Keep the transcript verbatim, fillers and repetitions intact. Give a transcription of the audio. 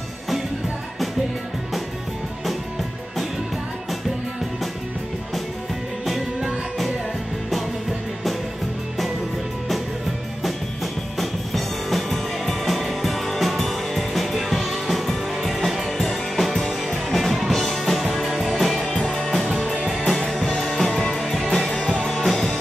You like to dance. You like to dance. And you like it on the record, player. On the record player.